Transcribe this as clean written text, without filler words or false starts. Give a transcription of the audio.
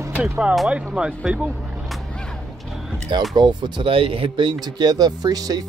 Too far away for most people. Our goal for today had been to gather fresh sea